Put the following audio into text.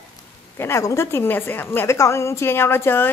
Cái nào cũng thích thì mẹ với con chia nhau ra chơi.